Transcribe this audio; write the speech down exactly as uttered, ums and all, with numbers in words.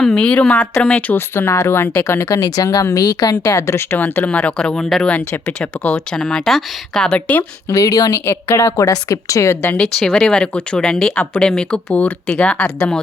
మీరు మాత్రమే చూస్తున్నారు అంటే కనుక నిజంగా మీకంటే అదృష్టవంతులు మరొకరు ఉండరు అని చెప్పి చెప్పుకోవచ్చు అనమాట. కాబట్టి వీడియోని ఎక్కడా కూడా స్కిప్ చేయొద్దండి, చివరి వరకు చూడండి, అప్పుడే మీకు పూర్తిగా అర్థమవుతుంది.